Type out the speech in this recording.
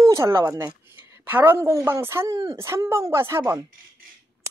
잘 나왔네. 발원공방 3번과 4번.